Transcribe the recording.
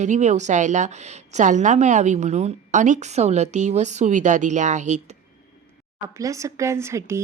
व्यवसायाला चालना मिळावी म्हणून अनेक सवलती व सुविधा दिल्या आहेत. आपल्या सगळ्यांसाठी.